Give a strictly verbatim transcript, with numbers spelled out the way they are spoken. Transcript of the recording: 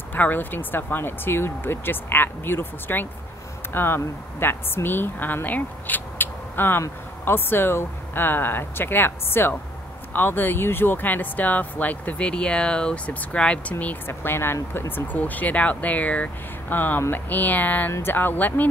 Powerlifting stuff on it too, but just at Beautiful Strength. Um, that's me on there. Um, also, uh, check it out. So all the usual kind of stuff, like the video, subscribe to me because I plan on putting some cool shit out there. Um, and uh, let me